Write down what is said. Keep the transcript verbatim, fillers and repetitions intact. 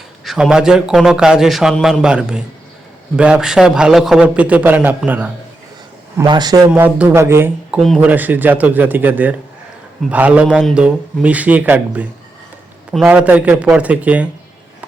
সমাজের কোনো কাজে সম্মান বাড়বে। ব্যবসায় ভালো খবর পেতে পারেন আপনারা। মাসের মধ্যভাগে কুম্ভ রাশির জাতক জাতিকাদের ভালো মন্দ মিশিয়ে কাটবে। পনেরো তারিখের পর থেকে।